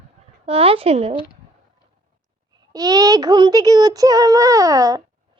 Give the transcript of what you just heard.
ও শোনো, এ ঘুম থেকে উঠছে আমার মা।